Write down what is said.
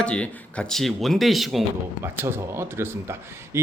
같이 원데이 시공으로 맞춰서 드렸습니다. 이